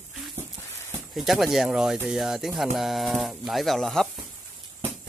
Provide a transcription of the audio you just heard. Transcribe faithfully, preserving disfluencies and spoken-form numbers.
Khi chất lên vàng rồi thì tiến hành đẩy vào lò hấp.